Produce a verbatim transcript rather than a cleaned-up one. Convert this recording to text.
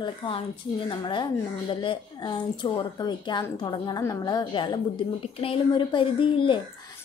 വാങ്ങിച്ച് ഇനി നമ്മൾ ഇന്ന് മുതൽ ചോറൊക്കെ വെക്കാൻ തുടങ്ങണം. നമ്മൾ ഒരാളെ ബുദ്ധിമുട്ടിക്കണേലും ഒരു പരിധിയില്ലേ.